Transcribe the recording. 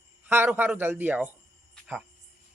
સારું સારું, જલ્દી આવો. હા.